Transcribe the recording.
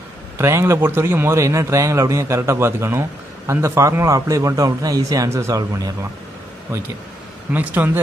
ட்ரையாங்கிளை பொறுத்த வரைக்கும் முதல்ல என்ன ட்ரையாங்கிள் அப்படிங்க கரெக்டாக பார்த்துக்கணும். அந்த ஃபார்முலா அப்ளை பண்ணிட்டோம் அப்படின்னா ஈஸியாக ஆன்சர் சால்வ் பண்ணிடலாம். ஓகே, நெக்ஸ்ட் வந்து.